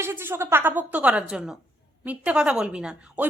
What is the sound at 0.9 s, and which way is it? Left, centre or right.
Speech, right.